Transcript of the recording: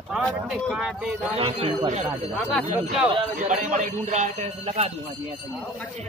बड़े बड़े ढूंढ रहा है तो लगा दूंगा जी ऐसा ही।